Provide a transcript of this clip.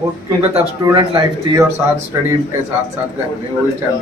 क्योंकि तब student life थी और साथ स्टडी के साथ साथ घर में वही चल।